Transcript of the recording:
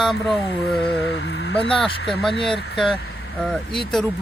Klamrą, menażkę, manierkę i te.